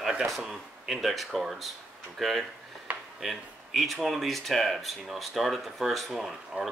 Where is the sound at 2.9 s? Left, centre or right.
Right.